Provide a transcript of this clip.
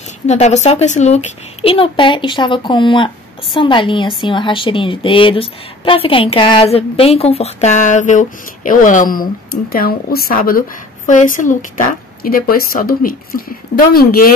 Então, tava só com esse look e no pé estava com uma sandalinha assim, uma rasteirinha de dedos, pra ficar em casa, bem confortável. Eu amo. Então, o sábado foi esse look, tá? E depois só dormir. Domingueira.